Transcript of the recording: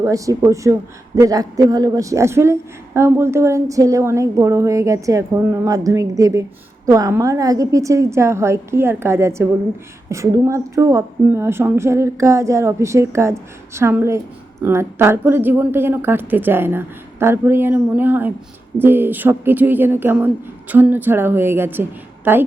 ভালোবাসি, পোষ্যদের রাখতে ভালোবাসি। আসলে বলতে পারেন ছেলে অনেক বড় হয়ে গেছে, এখন মাধ্যমিক দেবে। তো আমার আগে পিছে যা হয়, কী আর কাজ আছে বলুন? শুধুমাত্র সংসারের কাজ আর অফিসের কাজ সামলে তারপরে জীবনটা যেন কাটতে চায় না। তারপরে যেন মনে হয় যে সব কিছুই যেন কেমন ছন্নছাড়া হয়ে গেছে। তাই।